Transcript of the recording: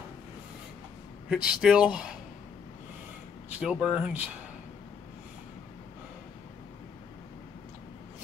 It still burns.